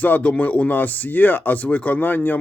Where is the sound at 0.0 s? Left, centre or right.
Left.